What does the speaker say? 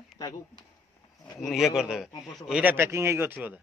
ତାକୁ ଇଏ କରିଦେବେ। ଏଇଟା ପ୍ୟାକିଂ ହେଇକି ଅଛି ବୋଧେ।